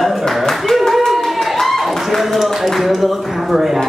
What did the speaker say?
I do a little cabaret act.